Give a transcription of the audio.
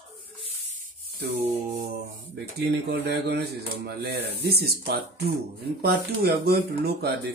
To the clinical diagnosis of malaria. This is part 2. In part 2, we are going to look at the